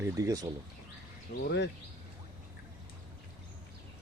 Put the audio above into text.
এদিকে চলো। ওরে।